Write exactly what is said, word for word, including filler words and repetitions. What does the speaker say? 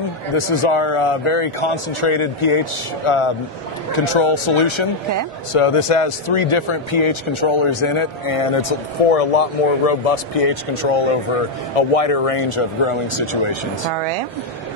This is our uh, very concentrated pH um, control solution. Okay. So this has three different pH controllers in it, and it's for a lot more robust pH control over a wider range of growing situations. All right.